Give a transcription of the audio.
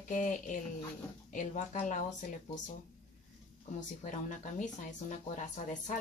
Que el bacalao se le puso como si fuera una camisa, es una coraza de sal.